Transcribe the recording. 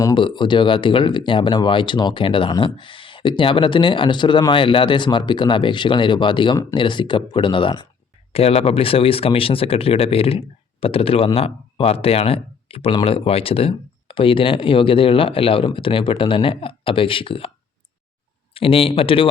മുമ്പ് ഉദ്യോഗാർത്ഥികൾ വിജ്ഞാപനം വായിച്ചു നോക്കേണ്ടതാണ്. വിജ്ഞാപനത്തിന് അനുസൃതമായല്ലാതെ സമർപ്പിക്കുന്ന അപേക്ഷകൾ നിരുപാധികം നിരസിക്കപ്പെടുന്നതാണ്. കേരള public service commission സെക്രട്ടറിയുടെ പേരിൽ പത്രത്തിൽ വന്ന വാർത്തയാണ് ഇപ്പോൾ നമ്മൾ വായിച്ചത്. അപ്പോൾ ഇതിന് യോഗ്യതയുള്ള എല്ലാവരും എത്രയും പെട്ടെന്ന് തന്നെ അപേക്ഷിക്കുക. ഇനി മറ്റൊരു.